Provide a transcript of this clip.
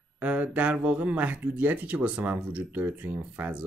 در واقع محدودیتی که واسه من وجود داره تو این فضا.